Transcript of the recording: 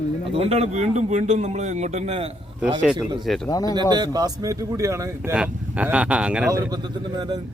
അതുകൊണ്ടാണ് വീണ്ടും വീണ്ടും നമ്മൾ ഇങ്ങോട്ട് തന്നെ. തീർച്ചയായിട്ടും തീർച്ചയായിട്ടും. പിന്നെ എന്റെ ക്ലാസ്മേറ്റ് കൂടിയാണ് ഇദ്ദേഹം. അങ്ങനെ. ആ ഒരു ബന്ധത്തിന്റെ മേലെ.